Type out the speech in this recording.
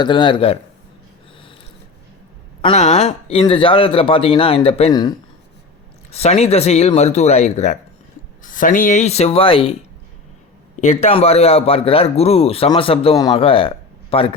இடத்துல தான் இருக்கார். ஆனால் இந்த ஜாதகத்தில் பார்த்தீங்கன்னா இந்த பெண் சனி தசையில் மருத்துவராகியிருக்கிறார். சனியை செவ்வாய் 8ஆம் பார்வையாக பார்க்கிறார். குரு சமசப்தமமாக பார்க்கிறார்.